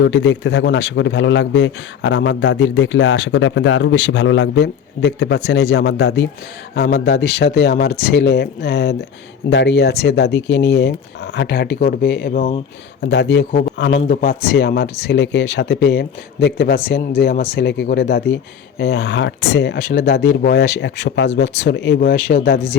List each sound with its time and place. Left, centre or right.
0.0 s a man's voice: left
13.0 s a man's voice: left
13.5 s speech: left
13.7 s a man's voice: left